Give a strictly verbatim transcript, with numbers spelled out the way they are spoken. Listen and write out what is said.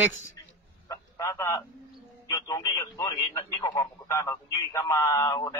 Next. Sasa ndio tuongee hiyo story, na- niko kwa mkutano, sijui kama una.